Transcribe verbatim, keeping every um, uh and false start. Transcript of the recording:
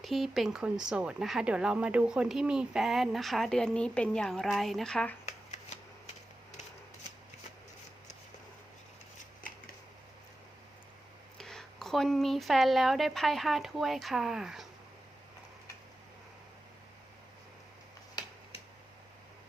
ที่เป็นคนโสดนะคะ เดี๋ยวเรามาดูคนที่มีแฟนนะคะ เดือนนี้เป็นอย่างไรนะคะ คนมีแฟนแล้วได้ไพ่ห้าถ้วยค่ะ